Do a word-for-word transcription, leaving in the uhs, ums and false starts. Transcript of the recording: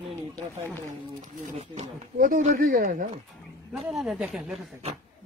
नहीं नहीं, इतना टाइम तो नहीं, ये उधर से ही जाएगा। वो तो उधर से ही गया सर। नहीं नहीं नहीं, देखें, ले तो।